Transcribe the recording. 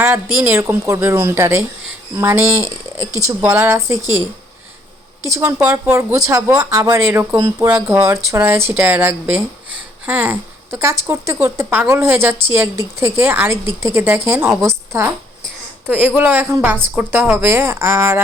সারাদিন এরকম করবে রুমটারে, মানে কিছু বলার আছে কি? কিছুক্ষণ পর পর গুছাবো, আবার এরকম পুরা ঘর ছড়ায় ছিটায় রাখবে। হ্যাঁ, তো কাজ করতে করতে পাগল হয়ে যাচ্ছি একদিক থেকে, আরেক দিক থেকে দেখেন অবস্থা। তো এগুলো এখন বাস করতে হবে। আর।